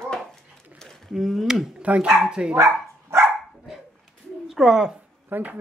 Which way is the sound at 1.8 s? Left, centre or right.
Right.